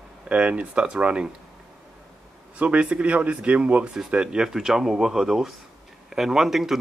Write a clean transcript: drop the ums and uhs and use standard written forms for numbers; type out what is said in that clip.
And it starts running. So basically how this game works is that you have to jump over hurdles. And one thing to